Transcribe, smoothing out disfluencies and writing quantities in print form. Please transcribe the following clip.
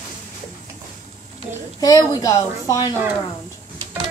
Here we go, final round.